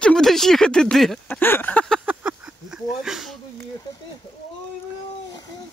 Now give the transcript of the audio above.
Чи будеш їхати ти? І потім буду їхати. Ой, бля, яке.